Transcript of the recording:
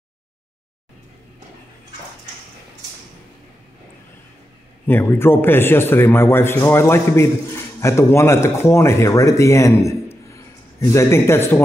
Yeah, we drove past yesterday. My wife said, oh, I'd like to be at the one at the corner here, right at the end. And I think that's the one.